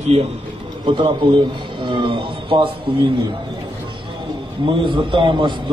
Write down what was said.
Які потрапили в пастку війни. Ми звертаємось до